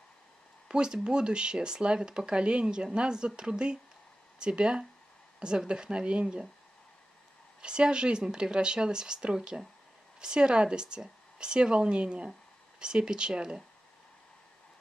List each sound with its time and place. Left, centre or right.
0.7 s speech: right
7.6 s speech: right